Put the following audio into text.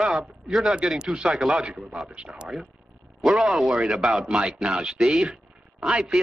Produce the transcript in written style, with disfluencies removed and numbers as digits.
Rob, you're not getting too psychological about this now, are you? We're all worried about Mike now, Steve. I feel